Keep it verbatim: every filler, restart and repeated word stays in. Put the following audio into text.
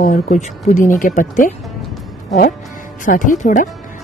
और कुछ पुदीने के पत्ते और साथ ही थोड़ा।